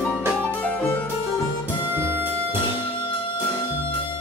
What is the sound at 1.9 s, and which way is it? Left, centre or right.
Music, right.